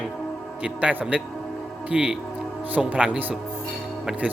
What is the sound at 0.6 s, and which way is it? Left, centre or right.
Speech, centre.